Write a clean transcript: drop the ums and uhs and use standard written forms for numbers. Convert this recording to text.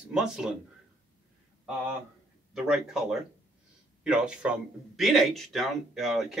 Muslin, the right color. You know, it's from B&H down.